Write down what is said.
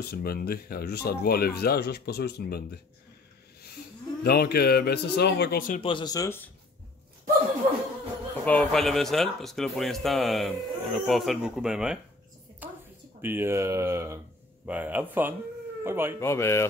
C'est une bonne idée. Juste à te voir le visage, là, je suis pas sûr que c'est une bonne idée. Donc, ben c'est ça, on va continuer le processus. Papa va faire la vaisselle, parce que là, pour l'instant, on n'a pas fait beaucoup ben ben. Puis, ben, have fun. Bye bye. Bon, ben,